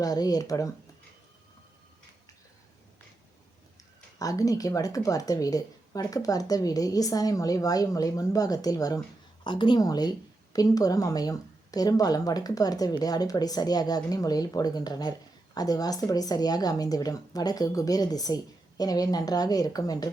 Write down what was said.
ஏற்படும். அக்னிக்கு வடக்கு பார்த்த வீடு. வடக்கு பார்த்த வீடு ஈசானிய மூலை, வாயு மூலை முன்பாகத்தில் வரும். அக்னி மூலை பின்புறம் அமையும். பெரும்பாலும் வடக்கு பார்த்த வீடு அடுப்படி சரியாக அக்னி மூலையில் போடுகின்றனர். அது வாஸ்துபடி சரியாக அமைந்துவிடும். வடக்கு குபேர திசை. எனவே நன்றாக இருக்கும் என்று.